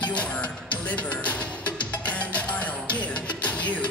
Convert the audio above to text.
Your liver, and I'll give you.